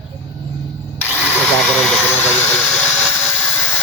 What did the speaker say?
Nagkakaroon ko, ginaganyan ko lang siya.